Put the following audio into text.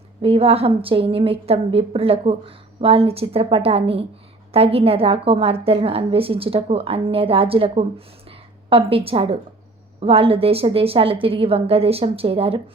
వివాహం చేయి నిమిత్తం విప్రులకు వాళ్ళని చిత్రపటాన్ని తగిన రాకుమార్తెలను అన్వేషించుటకు అన్య రాజులకు పంపించాడు. వాళ్ళు దేశ దేశాలు తిరిగి వంగదేశం చేరారు.